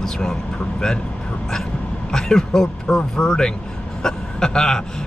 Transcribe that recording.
This wrong. I wrote perverting.